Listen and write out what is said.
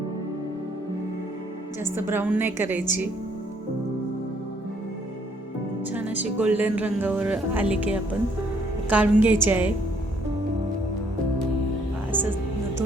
जास्त ब्राऊन नाही करायची. छान अशी गोल्डन रंगावर आली की आपण काढून घ्यायची आहे. असं.